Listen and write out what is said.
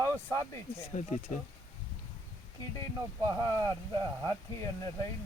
સાદી છે. સાદી છે. કીડીનો પહાડ, હાથી અને રઈનો.